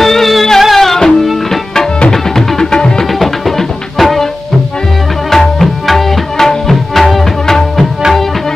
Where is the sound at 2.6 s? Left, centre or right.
Left.